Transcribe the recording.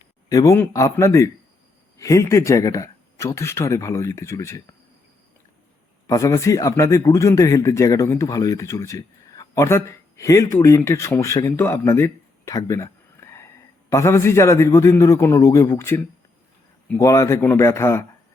এবং আপনাদের হেলথের জায়গাটা যথেষ্ট হারে ভালো যেতে চলেছে। পাশাপাশি আপনাদের গুরুজনদের হেলথের জায়গাটাও কিন্তু ভালো যেতে চলেছে। অর্থাৎ হেলথ ওরিয়েন্টেড সমস্যা কিন্তু আপনাদের থাকবে না। পাশাপাশি যারা দীর্ঘদিন ধরে কোনো রোগে ভুগছেন, গলাতে কোনো ব্যথা,